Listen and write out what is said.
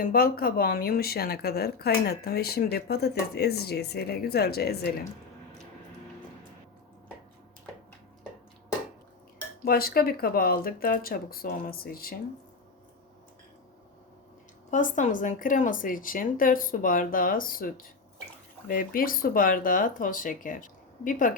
Bal kabağım yumuşayana kadar kaynattım ve şimdi patates ezicisiyle güzelce ezelim. Başka bir kaba aldık daha çabuk soğuması için. Pastamızın kreması için 4 su bardağı süt ve 1 su bardağı toz şeker. 1 paket